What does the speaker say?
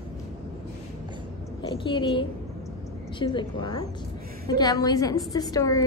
Hey, cutie. She's like, what? Look at Emily's Insta story.